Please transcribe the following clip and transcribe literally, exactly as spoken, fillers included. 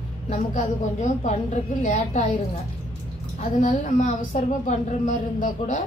நமக்கு அது கொஞ்சம் பண்ணுறதுக்கு லேட் ஆயிருங்க. அதனால நம்ம அவசரமாக பண்ணுற மாதிரி இருந்தால் கூட.